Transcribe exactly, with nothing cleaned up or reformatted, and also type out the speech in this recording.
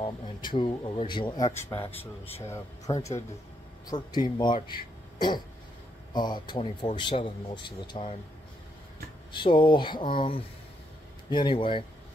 Um, and two original X-Maxes have printed pretty much uh, twenty-four seven most of the time. So, um, anyway.